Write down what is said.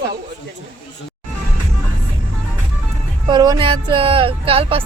पर्वण्याच कालपासून.